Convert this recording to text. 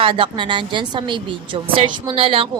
Product na nandyan sa may video mo. Search mo na lang kung